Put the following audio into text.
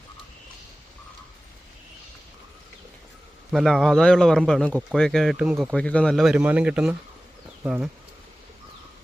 നല്ല ആദായമുള്ള പറമ്പാണ്. കൊക്കോയൊക്കെ ആയിട്ടും കൊക്കോയ്ക്കൊക്കെ നല്ല വരുമാനം കിട്ടുന്ന ഇതാണ്.